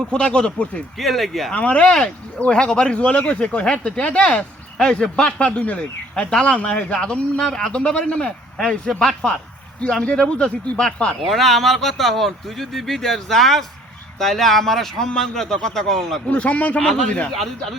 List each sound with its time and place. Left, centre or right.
0.1 s speech: left
0.9 s speech: centre
1.5 s speech: left; by 7.7 s centre
7.7 s speech: centre
10.0 s speech: left
11.2 s speech: centre
16.3 s speech: left
16.8 s speech: centre
17.3 s speech: centre